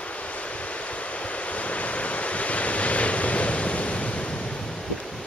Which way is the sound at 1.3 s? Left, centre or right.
Left.